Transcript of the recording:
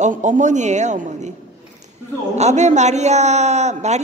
어머니예요, 어머니. 아베 마리아.